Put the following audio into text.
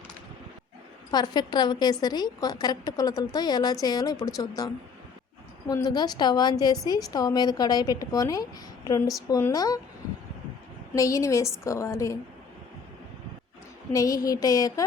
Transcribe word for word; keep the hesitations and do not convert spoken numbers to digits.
Perfect రవ్వ kesari correct కొలతలతో ఎలా చేయాలో ఇప్పుడు చూద్దాం. ముందుగా స్టవ్ ఆన్ చేసి స్టవ్ మీద కడాయి పెట్టుకొని రెండు స్పూన్ల నెయ్యిని వేసుకోవాలి. నెయ్యి హీట్ అయ్యాక.